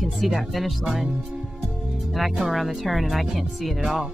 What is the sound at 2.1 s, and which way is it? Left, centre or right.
Speech, centre.